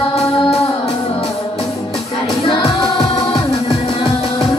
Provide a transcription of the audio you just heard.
ありのままの。